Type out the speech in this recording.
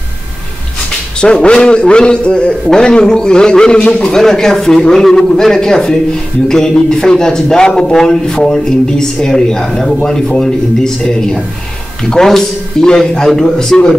So when you look very carefully, you can identify that double bond formed in this area, double bond formed in this area, because here single.